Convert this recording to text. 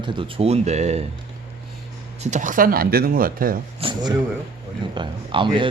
한테도 좋은데 진짜 확산은 안 되는 것 같아요. 어려워요. 어려워. 그러니까요. 아무리.